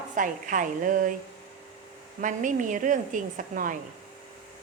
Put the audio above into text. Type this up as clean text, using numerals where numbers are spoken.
ใส่ไข่เลย มันไม่มีเรื่องจริงสักหน่อย